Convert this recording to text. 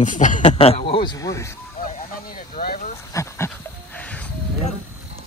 Yeah, what was worse? All right, I might need a driver.